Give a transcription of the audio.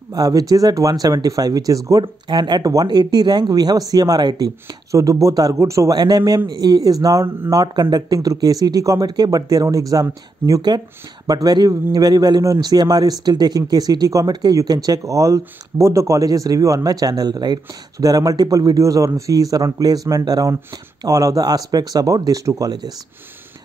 Which is at 175, which is good. And at 180 rank we have a CMRIT. So the both are good. So NMAMIT is now not conducting through KCET COMEDK, but their own exam NUCAT. But very, very well, you know, CMR is still taking KCET COMEDK. You can check all both the colleges review on my channel, right? So there are multiple videos on fees, around placement, around all of the aspects about these two colleges.